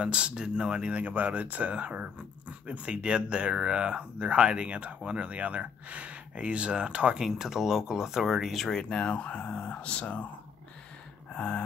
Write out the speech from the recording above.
Didn't know anything about it, or if they did, they're hiding it, one or the other. He's talking to the local authorities right now, so.